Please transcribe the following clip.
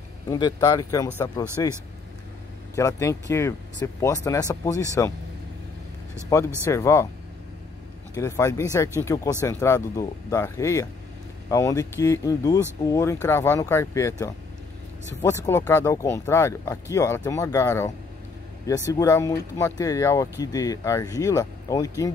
Um detalhe que eu quero mostrar para vocês, que ela tem que ser posta nessa posição. Vocês podem observar, ó, que ele faz bem certinho aqui o concentrado da areia, aonde que induz o ouro encravar no carpete, ó. Se fosse colocado ao contrário, aqui, ó, ela tem uma gara, ó. Ia segurar muito material aqui de argila, onde que